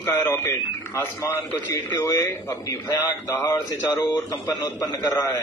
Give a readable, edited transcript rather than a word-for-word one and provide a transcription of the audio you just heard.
का रॉकेट आसमान को चीरते हुए अपनी भयानक दहाड़ से चारों ओर कंपन उत्पन्न कर रहा है।